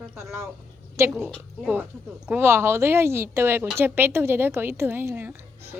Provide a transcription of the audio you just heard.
Ces kuv vom hauv twb yog yim tus, kuv tseg peb tug ces twb 11 tug.